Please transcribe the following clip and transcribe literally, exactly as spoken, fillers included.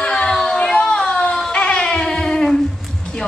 귀여워. 엠. 귀여워.